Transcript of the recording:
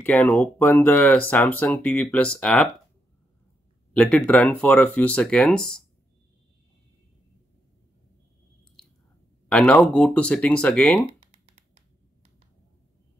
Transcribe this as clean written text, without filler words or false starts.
You can open the Samsung TV Plus app. Let it run for a few seconds. And now go to settings again.